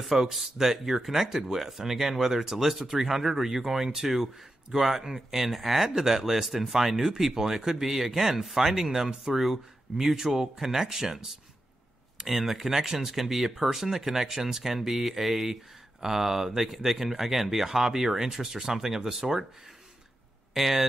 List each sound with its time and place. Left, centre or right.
0.3 s speech: centre
5.5 s speech: centre
12.3 s speech: centre
20.5 s speech: centre